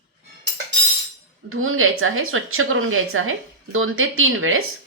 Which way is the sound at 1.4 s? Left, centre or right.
Right.